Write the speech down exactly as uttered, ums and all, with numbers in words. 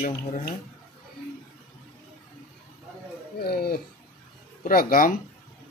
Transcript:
हो रहा है पूरा गांव।